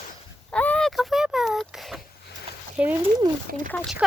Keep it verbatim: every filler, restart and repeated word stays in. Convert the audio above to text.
Aa, kafaya bak. Sevebilir miyim seni? Kaç kaç.